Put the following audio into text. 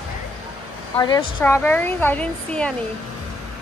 Are there strawberries? I didn't see any.